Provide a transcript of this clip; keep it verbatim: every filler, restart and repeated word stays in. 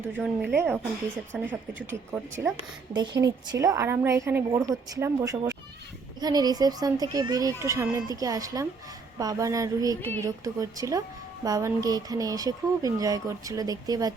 দুজন মিলে ওখানে রিসেপশানে সব কিছু ঠিক করছিল, দেখে নিচ্ছিল। আর আমরা এখানে বোর হচ্ছিলাম বসে বসে। এখানে রিসেপশান থেকে বেরিয়ে একটু সামনের দিকে আসলাম। বাবান আর রুহি একটু বিরক্ত করছিল। বাবানকে এখানে এসে খুব এনজয় করছিল, দেখতেই পাচ্ছি।